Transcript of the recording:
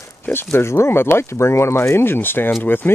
Guess if there's room, I'd like to bring one of my engine stands with me.